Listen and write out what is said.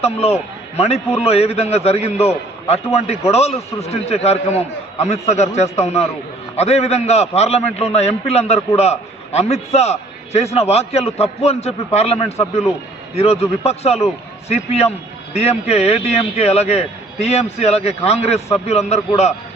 గతంలో మణిపూర్లో ఏ విధంగా జరిగిందో అటువంటి గొడవలు సృష్టించే కార్యక్రమం అమిత్ షా గారు చేస్తూ ఉన్నారు. అదేవిధంగా పార్లమెంట్లో ఉన్న ఎంపీలందరూ కూడా అమిత్ షా చేసిన వ్యాఖ్యలు తప్పు అని చెప్పి పార్లమెంట్ సభ్యులు ఈరోజు విపక్షాలు సిపిఎం, డిఎంకే, ఏడిఎంకే, అలాగే టీఎంసీ, అలాగే కాంగ్రెస్ సభ్యులందరూ కూడా